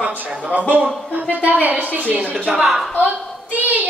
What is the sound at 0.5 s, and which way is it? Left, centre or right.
A man's voice, right.